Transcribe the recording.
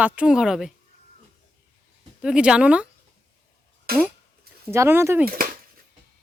Bathroom ঘর হবে। তুমি কি জানো না? হুম, জানো না তুমি?